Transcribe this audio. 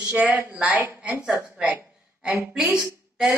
Share, like and subscribe. And please tell